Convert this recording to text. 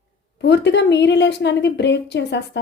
పూర్తిగా మీ రిలేషన్ అనేది బ్రేక్ చేసేస్తారు.